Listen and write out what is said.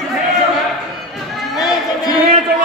Two hands on.